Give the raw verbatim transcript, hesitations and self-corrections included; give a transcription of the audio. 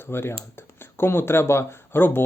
Варіант. Кому треба робота.